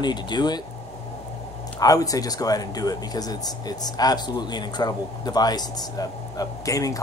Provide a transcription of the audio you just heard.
To do it, I would say just go ahead and do it, because it's absolutely an incredible device. It's a gaming